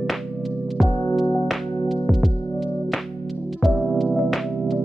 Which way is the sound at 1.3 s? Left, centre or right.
Centre.